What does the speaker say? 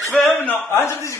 فهمنا، انت بديت.